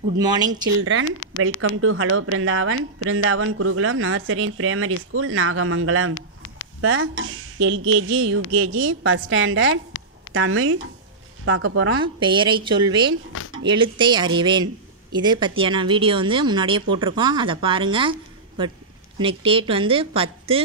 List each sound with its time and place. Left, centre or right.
0.2 s speech: centre
1.4 s a woman's voice: right
12.0 s speech: centre
19.1 s speech: centre